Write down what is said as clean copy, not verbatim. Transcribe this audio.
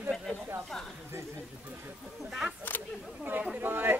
Oh my.